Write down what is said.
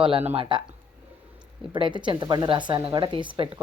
అన్నమాట. ఇప్పుడైతే చింతపండు రసాన్ని కూడా తీసి పెట్టుకో.